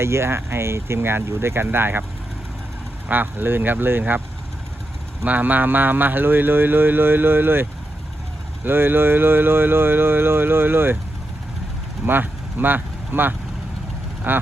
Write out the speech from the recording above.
เยอะฮะให้ทีมงานอยู่ด้วยกันได้ครับ อ้าวลื่นครับลื่นครับ มามามามาลุยลุยลุยลุยลุยลุย ลุยลุยลุยลุยลุยลุยลุยลุยลุย มามามา